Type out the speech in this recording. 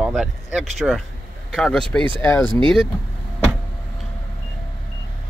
All that extra cargo space as needed.